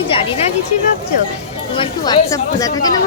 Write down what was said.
জানি না কিছু ভাবছো? তোমার কি হোয়াটসঅ্যাপ খোলা থাকে না?